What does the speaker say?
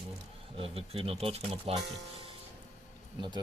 відповідну точку на платі.